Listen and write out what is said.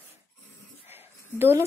दोनों।